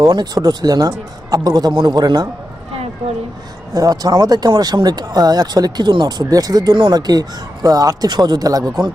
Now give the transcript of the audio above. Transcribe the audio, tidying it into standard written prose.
অনেক ছোট ছিলে না, আব্বুর কথা মনে পড়ে না? হ্যাঁ, পরে। আচ্ছা, আমাদের ক্যামেরার সামনে অ্যাকচুয়ালি কী জন্য আসছো? বিয়ে শাদীর জন্য নাকি আর্থিক সহযোগিতা লাগবে, কোনটা?